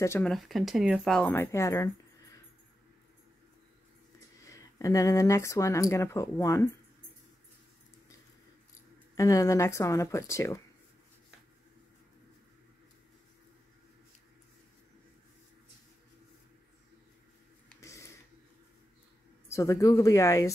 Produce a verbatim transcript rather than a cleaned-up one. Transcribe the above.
Stitch, I'm gonna continue to follow my pattern. And then in the next one, I'm gonna put one. And then in the next one, I'm gonna put two. So the googly eyes.